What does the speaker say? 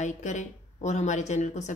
Like करें और हमारे चैनल को।